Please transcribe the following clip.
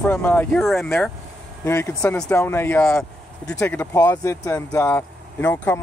From your end there, you know, you can send us down a, would you take a deposit and, you know, come.